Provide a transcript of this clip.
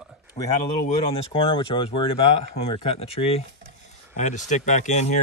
We had a little wood on this corner, which I was worried about when we were cutting the tree. I had to stick back in here.